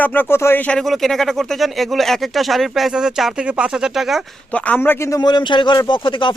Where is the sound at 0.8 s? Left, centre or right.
Centre.